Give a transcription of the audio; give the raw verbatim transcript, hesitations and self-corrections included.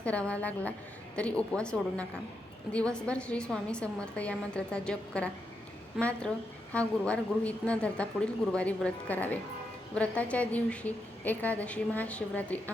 करावा लागला तरी उपवास सोडू नका. दिवसभर श्री स्वामी समर्थ या मंत्राचा जप करा. मात्र हा गुरुवार गृहीत न धरता पुढील गुरुवारी व्रत करावे. व्रताच्या दिवशी एकादशी, महाशिवरात्री.